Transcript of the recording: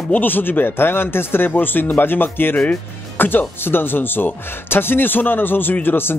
모두 소집해 다양한 테스트를 해볼 수 있는 마지막 기회를 그저 쓰던 선수, 자신이 선호하는 선수 위주로 쓴.